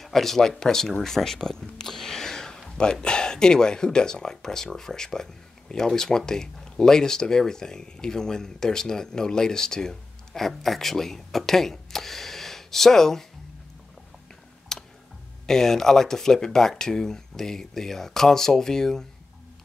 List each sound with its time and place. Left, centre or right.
0.0 s speech: centre
14.7 s tick: centre
15.4 s speech: centre